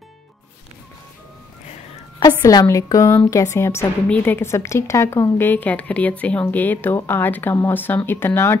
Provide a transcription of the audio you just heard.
अस्सलाम वालेकुम, कैसे हैं आप सब? उम्मीद है कि सब ठीक ठाक होंगे, खैर खैरियत से होंगे। तो आज का मौसम इतना